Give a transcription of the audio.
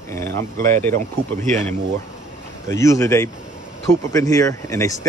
And I'm glad they don't poop up here anymore, because usually they poop up in here and they stay.